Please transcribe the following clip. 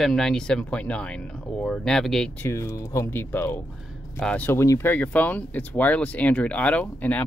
97.9 or navigate to Home Depot. So when you pair your phone, it's wireless Android Auto and Apple.